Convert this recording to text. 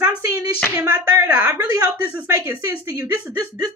I'm seeing this shit in my third eye. I really hope this is making sense to you. This.